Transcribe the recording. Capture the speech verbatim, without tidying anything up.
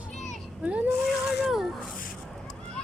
Wala na ngayong araw.